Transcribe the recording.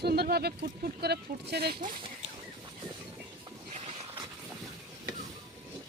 সুন্দরভাবে ফুটফুট করে ফুটছে দেখুন।